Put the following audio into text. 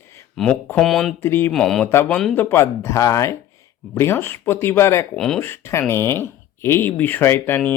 মুখ্যমন্ত্রী মমতা বন্দ্যোপাধ্যায় বৃহস্পতিবার এক অনুষ্ঠানে এই বিষয়টা নিয়ে।